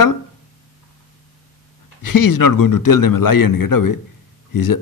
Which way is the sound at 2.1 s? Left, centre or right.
Left.